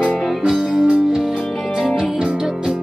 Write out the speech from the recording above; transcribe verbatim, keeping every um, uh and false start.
Jediný dotyk.